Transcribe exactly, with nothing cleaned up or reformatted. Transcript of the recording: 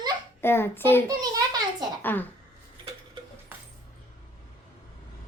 ആ ചെയ്ത് എടുത്ത് നിങ്ങളെ കാണിച്ചു തരാം. ആ.